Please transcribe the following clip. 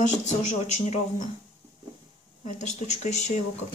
Ложится уже очень ровно. А эта штучка еще его как